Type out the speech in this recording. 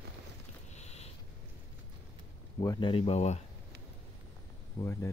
Buah dari bawah. Buah dari.